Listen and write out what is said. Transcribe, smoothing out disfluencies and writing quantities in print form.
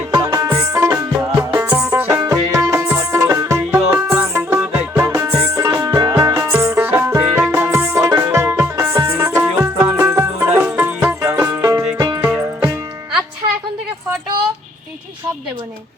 দেখিয়া, সাথে এখন ফটো দিও প্রাণ জুড়াইতাম দেখিয়া, সাথে এখন ফটো দিও প্রাণ জুড়াইতাম দেখিয়া। আচ্ছা, এখন থেকে ফটো চিঠি সব দেবো নে।